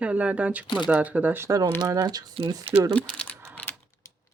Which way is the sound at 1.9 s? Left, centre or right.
Right.